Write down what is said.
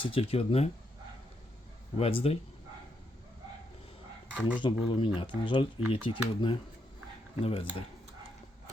Тільки одне Wednesday, то можна було міняти. На жаль, є тільки одне не Wednesday.